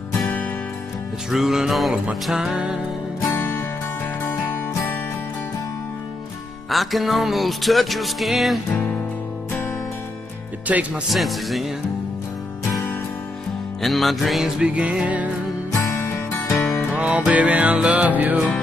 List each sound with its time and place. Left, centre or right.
1.3 s music: centre
3.3 s music: left
6.7 s music: centre
10.7 s music: right
11.1 s music: centre
13.7 s music: centre
14.6 s music: centre
15.9 s music: left
16.9 s music: centre